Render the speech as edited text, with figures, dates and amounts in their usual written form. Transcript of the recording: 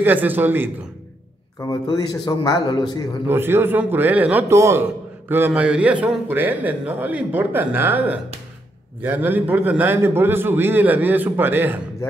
Fíjese solito. Como tú dices, son malos los hijos, ¿no? Los hijos son crueles, no todos, pero la mayoría son crueles, no le importa nada. Ya no le importa nada, le importa su vida y la vida de su pareja. Ya.